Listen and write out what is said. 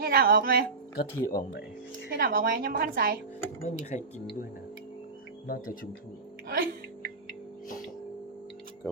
น้ำออกไหม ก็เทออกหน่อย เทน้ำออกไหมยังไม่ทันใส่ ไม่มีใครกินด้วยนะ นอกจากชมพู่